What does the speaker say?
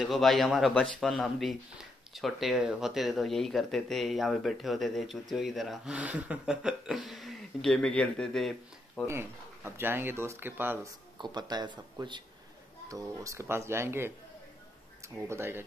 देखो भाई हमारा बचपन, हम भी छोटे होते थे तो यही करते थे, यहाँ पे बैठे होते थे चूतियों की तरह गेमें खेलते थे। और अब जाएंगे दोस्त के पास, उसको पता है सब कुछ, तो उसके पास जाएंगे, वो बताएगा।